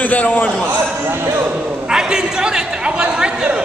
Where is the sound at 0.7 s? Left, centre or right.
Right.